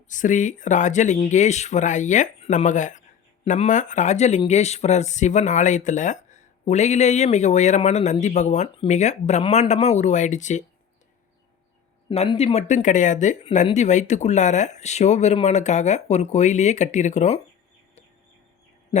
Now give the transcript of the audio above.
ஸ்ரீ ராஜலிங்கேஸ்வராய நமக. நம்ம ராஜலிங்கேஸ்வரர் சிவன் ஆலயத்தில் உலகிலேயே மிக உயரமான நந்தி பகவான் மிக பிரம்மாண்டமாக உருவாயிடுச்சு. நந்தி மட்டும் கிடையாது, நந்தி வயிற்றுக்குள்ளார சிவபெருமானுக்காக ஒரு கோயிலையே கட்டியிருக்கிறோம்.